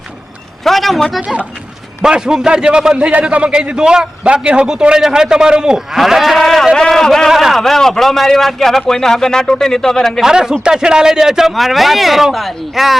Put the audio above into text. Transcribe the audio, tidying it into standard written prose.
છો તો મોટો છે. બસ ફૂમતાર જેવા બંધ થઈ જાજો, તમે કહી દીધું હો. બાકી હગું તોડાઈ નાખાય તમારું મું. હવે વભળો મારી વાત કે હવે કોઈને હગ ના તૂટે નહીં તો હવે રંગે. અરે છૂટા છેડા લઈ દે ચમ. મારવાઈ. વાત કરો. આ.